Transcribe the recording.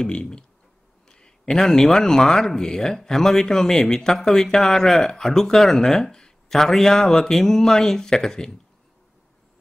තිබීමෙන්. එහෙනම් නිවන් මාර්ගය හැම විටම මේ විතක්ක විචාර අඩු කරන චර්යාවකින්මයි සැකසෙන්නේ.